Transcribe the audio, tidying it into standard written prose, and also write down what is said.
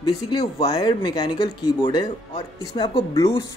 Basically wired mechanical keyboard है और इसमें आपको ब्लू